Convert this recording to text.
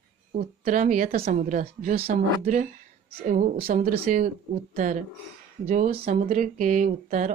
उत्तरम यत्र समुद्र, जो समुद्र से उत्तर, जो समुद्र के उत्तर।